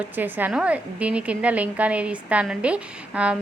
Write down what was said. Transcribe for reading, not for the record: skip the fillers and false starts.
చేశాను. దీని కింద లింక్ అనేది ఇస్తానండి.